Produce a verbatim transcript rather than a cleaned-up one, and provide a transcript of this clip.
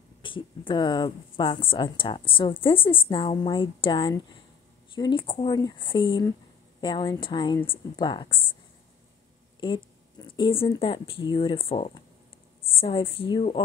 the box on top. So this is now my done unicorn theme Valentine's box. It isn't that beautiful? So if you